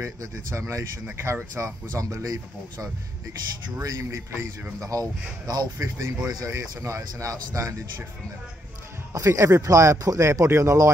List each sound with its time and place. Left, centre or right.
0.0 s speech: right
4.4 s speech: right
9.1 s speech: right